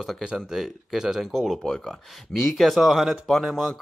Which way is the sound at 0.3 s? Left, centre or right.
Centre.